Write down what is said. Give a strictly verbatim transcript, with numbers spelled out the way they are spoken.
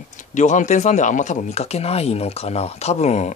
量販店さんではあんま多分見かけないのかな。多分。